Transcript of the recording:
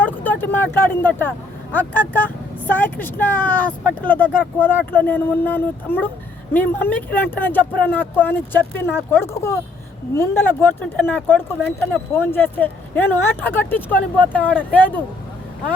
కొడుకుతోటి మాట్లాడిందట, అక్కక్క Saikrishna hospital దగ్గర కోదాట్లో నేను ఉన్నాను తమ్ముడు, మీ మమ్మీకి వెంటనే చెప్పురా నాకు అని చెప్పి నా కొడుకుకు ముందల కొడుతుంటే నా కొడుకు వెంటనే ఫోన్ చేస్తే నేను ఆటో కట్టించుకొని పోతే ఆడ లేదు.